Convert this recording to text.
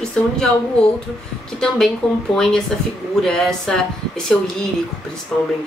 De algo outro que também compõe essa figura, esse eu lírico, principalmente.